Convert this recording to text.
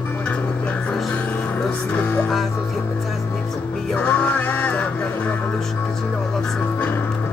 Once in the destination. Those beautiful eyes, those hypnotizing hips, and me, oh my. Now I've got a revolution, 'cause you know I love so.